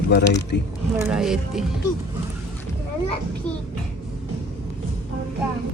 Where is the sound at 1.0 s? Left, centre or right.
Centre.